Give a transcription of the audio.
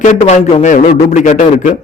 கேட்டு வாங்கிக்கோங்க. எவ்வளவு டூப்ளிகேட்டா இருக்கு.